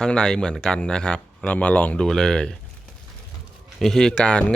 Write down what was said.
ข้างในเหมือนกันนะครับ เรามาลองดูเลย วิธีการ